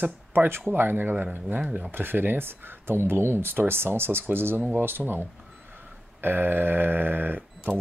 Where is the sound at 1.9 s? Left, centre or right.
Right.